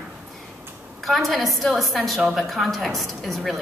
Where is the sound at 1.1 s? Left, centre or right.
Centre.